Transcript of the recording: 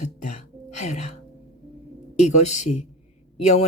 하여라. 이것이 영원.